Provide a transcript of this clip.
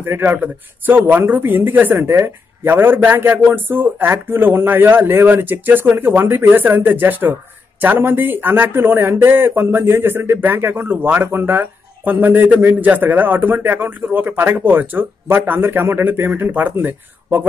Credit అవట్లేదు. So 1 rupee ఎందుకు వేస్తారంటే ఎవరెవరు బ్యాంక్ అకౌంట్స్ యాక్టివ్లో ఉన్నాయా లేవా అని చెక్ చేసుకోవడానికి 1 రూపీ వేస్తారు అంతే. జస్ట్ చాలా మంది అన్యాక్టివ్లో ఉన్నాయి అంటే కొంతమంది ఏం చేస్తారంటే బ్యాంక్ అకౌంట్లు వాడకుండా కొంతమంది అయితే మెయింటైన్ చేస్తారు కదా, అటువంటి అకౌంట్లకి రూపాయి పడకపోవచ్చు. బట్ అందరికి అమౌంట్ అనేది పేమెంట్ అనేది పడుతుంది.